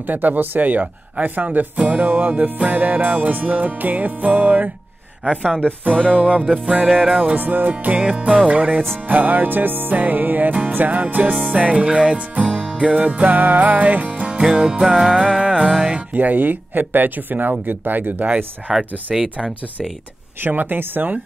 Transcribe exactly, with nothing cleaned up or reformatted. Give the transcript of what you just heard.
Tenta você aí, ó. I found the photo of the friend that I was looking for. I found the photo of the friend that I was looking for. It's hard to say it, time to say it. Goodbye, goodbye. E aí, repete o final, goodbye, goodbye. It's hard to say it, time to say it. Chama atenção.